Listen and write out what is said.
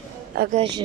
Arkadaşlar.